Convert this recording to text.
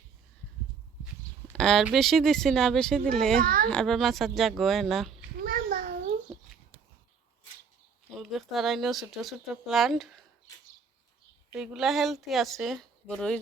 আর বেশি দিছি না, বেশি দিলে আবার মাছাত জাগ হয় না। তারাইনেও ছোটো ছোটো প্লান্ট, এগুলা হেলদি আছে, বড়ই।